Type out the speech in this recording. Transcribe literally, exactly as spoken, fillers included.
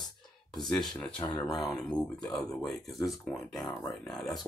Position to turn around and move it the other way, because it's going down right now. That's